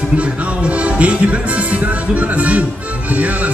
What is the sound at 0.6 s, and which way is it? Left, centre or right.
Music, right.